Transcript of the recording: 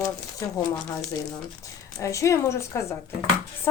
Цього магазину. Що я можу сказати?